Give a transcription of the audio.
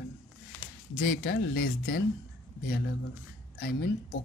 যে এটা less than valuable, I mean.